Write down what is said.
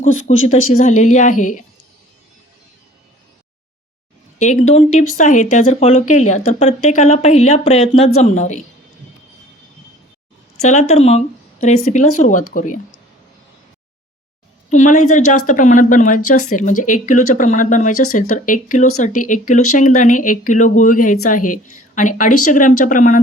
खुसखुशीत अशी झालेली आहे. एक दोन टिप्स आहेत, त्या जर फॉलो केल्या तर प्रत्येकाला पहिल्या प्रयत्नात जमणार आहे. चला तर मग रेसिपीला सुरुवात करूया. तुम्हालाही जर जास्त प्रमाणात बनवायचे असेल, म्हणजे 1 किलोच्या प्रमाणात बनवायचे असेल, तर 1 किलोसाठी 1 किलो शेंगदाणे, 1 किलो गूळ घ्यायचा आहे आणि 250 ग्रॅमच्या प्रमाणात.